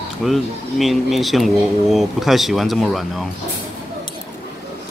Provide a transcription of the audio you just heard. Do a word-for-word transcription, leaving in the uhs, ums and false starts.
我是面面线我，我不太喜欢这么软的哦。